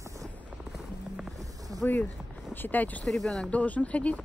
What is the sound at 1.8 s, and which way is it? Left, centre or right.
Speech, left.